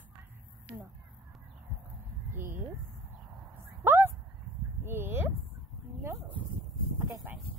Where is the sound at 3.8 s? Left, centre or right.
Right.